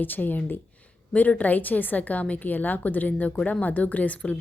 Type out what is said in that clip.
చేయండి. మీరు ట్రై చేశాక మీకు ఎలా కుదిరిందో కూడా మధు గ్రేస్ఫుల్.